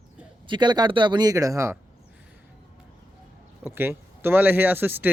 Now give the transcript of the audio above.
चिखल काढतोय आपण इकडं. हां, ओके. तुम्हाला हे असं.